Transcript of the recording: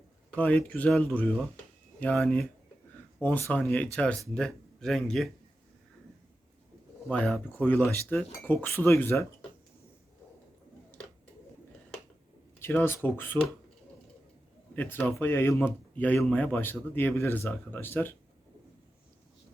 Gayet güzel duruyor. Yani 10 saniye içerisinde rengi bayağı bir koyulaştı. Kokusu da güzel. Kiraz kokusu etrafa yayılmaya başladı diyebiliriz arkadaşlar.